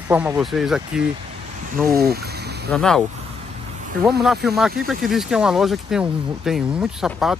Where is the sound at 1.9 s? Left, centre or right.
Right.